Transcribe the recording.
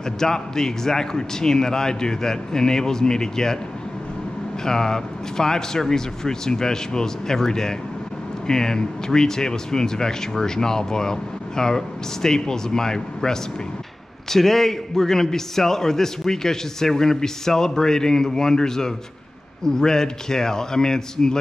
Adopt the exact routine that I do that enables me to get 5 servings of fruits and vegetables every day and 3 tablespoons of extra virgin olive oil, staples of my recipe. Today we're going to be or this week I should say, we're going to be celebrating the wonders of red kale. I mean, it's